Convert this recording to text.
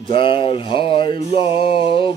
That I love.